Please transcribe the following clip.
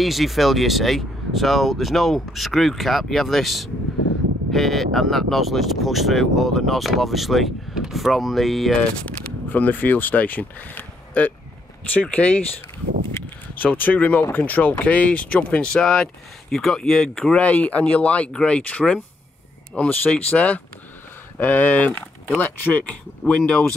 EZFill, you see, so there's no screw cap. You have this here, and that nozzle is to push through, or the nozzle obviously from the fuel station. Two keys, so two remote control keys. Jump inside. You've got your grey and your light grey trim on the seats there. Electric windows.